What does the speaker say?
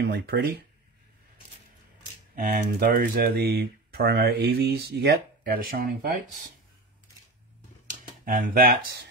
Pretty. And those are the promo Eevees you get out of Shining Fates. And that